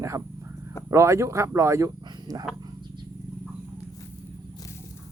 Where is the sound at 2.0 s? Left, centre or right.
Right.